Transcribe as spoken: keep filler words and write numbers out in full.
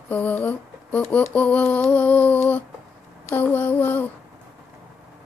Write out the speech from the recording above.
Whoa, whoa, whoa, whoa, whoa, whoa, whoa, whoa, whoa, whoa, whoa, whoa.